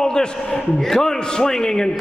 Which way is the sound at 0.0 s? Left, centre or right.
Left.